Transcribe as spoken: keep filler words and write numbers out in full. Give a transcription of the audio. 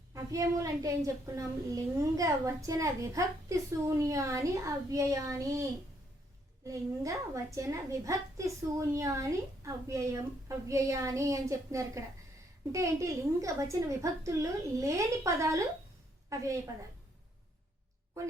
అవ్యయములు అంటే ఏం చెప్పుకున్నాం? లింగ వచన విభక్తి శూన్యాని అవ్యయాని. లింగ వచన విభక్తి శూన్యాని అవ్యయం అవ్యయాని అని చెప్తున్నారు ఇక్కడ. అంటే ఏంటి? లింగ వచన విభక్తుల్లో లేని పదాలు అవ్యయ పదాలు. కొన్ని.